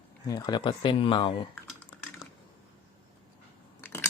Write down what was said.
เนี่ยเขาเรียกว่าเส้นเมา